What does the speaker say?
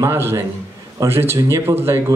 Marzeń o życiu niepodległym.